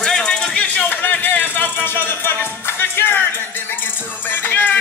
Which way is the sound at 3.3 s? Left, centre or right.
Left.